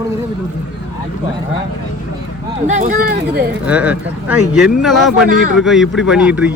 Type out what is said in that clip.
இந்த இங்கதான் இருக்குது. என்னெல்லாம் பண்ணிக்கிட்டு இருக்கோம், இப்படி பண்ணிக்கிட்டு இருக்கீங்க.